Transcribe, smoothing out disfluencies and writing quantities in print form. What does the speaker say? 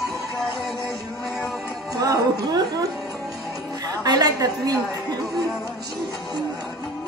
Wow. I like that wink.